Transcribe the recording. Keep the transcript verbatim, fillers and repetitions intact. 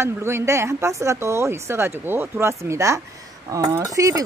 물건인데 한 박스가 또 있어가지고 들어왔습니다. 어, 수입이.